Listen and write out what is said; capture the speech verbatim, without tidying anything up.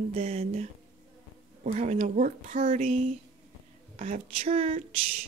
Then we're having a work party. I have church.